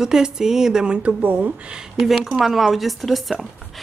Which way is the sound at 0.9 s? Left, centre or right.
Right.